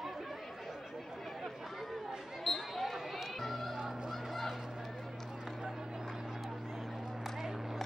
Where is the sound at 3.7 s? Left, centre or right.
Right.